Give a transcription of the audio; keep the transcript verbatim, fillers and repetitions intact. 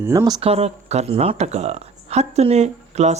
ನಮಸ್ಕಾರ ಕರ್ನಾಟಕ. ಹತ್ತನೇ ಕ್ಲಾಸ್.